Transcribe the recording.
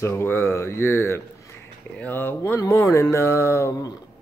So, yeah. One morning,